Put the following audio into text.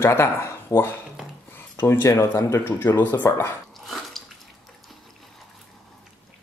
炸蛋，哇！终于见到咱们的主角螺蛳粉了。